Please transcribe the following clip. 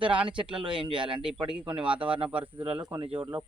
రాని చెట్లలో ఏం చేయాలంటే ఇప్పటికీ కొన్ని వాతావరణ పరిస్థితులలో కొన్ని చోట్ల.